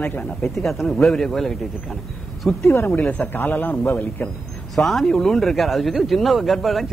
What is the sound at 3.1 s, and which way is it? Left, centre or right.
A man's voice, left.